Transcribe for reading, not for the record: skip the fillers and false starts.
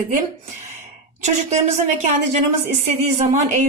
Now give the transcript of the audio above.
Çocuklarımızın ve kendi canımız istediği zaman.